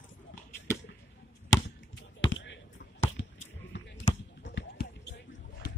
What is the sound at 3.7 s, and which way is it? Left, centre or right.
Basketball bounce, left.